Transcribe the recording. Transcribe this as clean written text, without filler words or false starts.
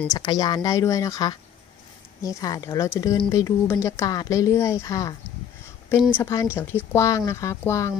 จักรยานได้ด้วยนะคะ นี่ค่ะ เดี๋ยวเราจะเดินไปดูบรรยากาศเรื่อยๆค่ะ เป็นสะพานเขียวที่กว้างนะคะ กว้าง